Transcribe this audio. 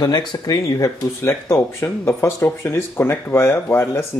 The next screen you have to select the option. The first option is connect via wireless